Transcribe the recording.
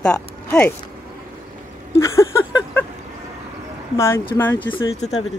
た。はい。毎日毎日スイーツ食べて。